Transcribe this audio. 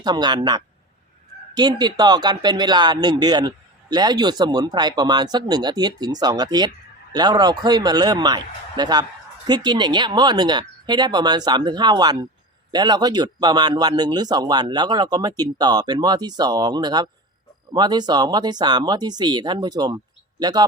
ทำงานหนัก กินติดต่อกันเป็นเวลา 1 เดือน แล้วหยุดสมุนไพรประมาณสัก1อาทิตย์ถึง2อาทิตย์ แล้วเราค่อยมาเริ่มใหม่นะครับ คือกินอย่างเงี้ยหม้อหนึ่งอ่ะให้ได้ประมาณ 3-5 วัน แล้วเราก็หยุดประมาณวันหนึ่งหรือ 2 วัน แล้วก็เราก็มากินต่อเป็นหม้อที่2นะครับ หม้อที่2หม้อที่3หม้อที่4ท่านผู้ชม แล้วก็